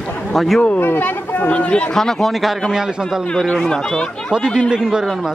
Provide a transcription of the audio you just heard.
यो खाना खुवाउने कार्यक्रम यहाँले सञ्चालन गरिरहनु भएको छ, कति दिनदेखि गरिरहनु भएको?